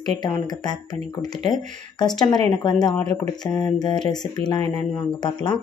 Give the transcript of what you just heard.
Biscuit அவனுக்கு back பண்ணி கொடுத்துட்டு கஸ்டமர் எனக்கு வந்து ஆர்டர் கொடுத்த அந்த ரெசிபிலாம் என்னென்னு வாங்க பார்க்கலாம்.